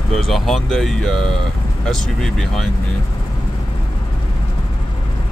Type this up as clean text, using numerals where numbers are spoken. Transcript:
There's a Hyundai SUV behind me.